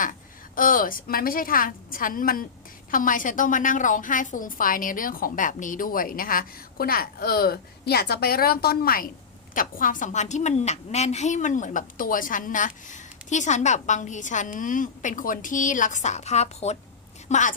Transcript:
เออ มันไม่ใช่ทางฉันมันทำไมฉันต้องมานั่งร้องไห้ฟูมฟายในเรื่องของแบบนี้ด้วยนะคะ คุณอ่ะเออ อยากจะไปเริ่มต้นใหม่กับความสัมพันธ์ที่มันหนักแน่นให้มันเหมือนแบบตัวฉันนะ ที่ฉันแบบบางทีฉันเป็นคนที่รักษาภาพพจน์ มันอาจจะ